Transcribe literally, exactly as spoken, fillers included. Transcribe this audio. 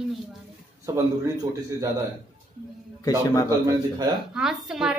सब अंदरूनी चोटें से ज्यादा है। कैसे मारा? कल मैंने दिखाया। हाथ से मारा।